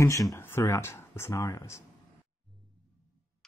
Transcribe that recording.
Tension throughout the scenarios.